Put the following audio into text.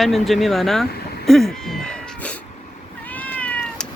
닮은 점이 많아.